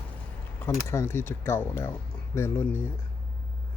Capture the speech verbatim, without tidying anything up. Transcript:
ค่อนข้างที่จะเก่าแล้วเลนส์รุ่นนี้